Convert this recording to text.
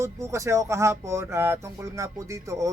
Po kasi ako kahapon, tungkol nga po dito.